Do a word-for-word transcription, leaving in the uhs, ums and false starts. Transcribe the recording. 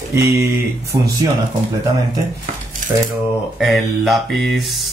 Y funciona completamente, pero el lápiz.